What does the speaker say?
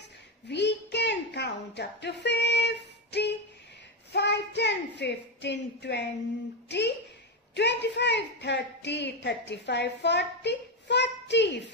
We can count up to 50. 5, 10, 15, 20, 25, 30, 35, 40, 40.